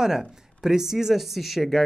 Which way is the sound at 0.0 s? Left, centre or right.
Centre.